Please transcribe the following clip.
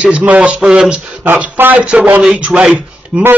Morse Firms. That's 5 to 1 each way.